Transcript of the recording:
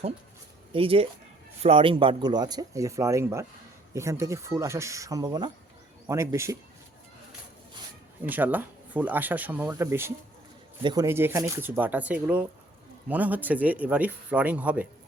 এই যে ফ্লাওয়ারিং বাডগুলো আছে, এই যে ফ্লাওয়ারিং বাড, এখান থেকে ফুল আসার সম্ভাবনা অনেক বেশি। ইনশাল্লাহ ফুল আসার সম্ভাবনাটা বেশি। দেখুন এই যে এখানে কিছু বাট আছে, এগুলো মনে হচ্ছে যে এবারই ফ্লাওয়ারিং হবে।